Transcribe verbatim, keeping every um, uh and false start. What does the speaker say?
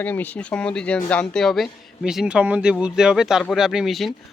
Machine সম্বন্ধে জানতে হবে, মেশিন সম্বন্ধে বুঝতে হবে, তারপরে আপনি মেশিন।